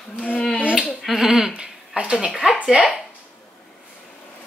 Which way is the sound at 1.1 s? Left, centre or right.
Centre.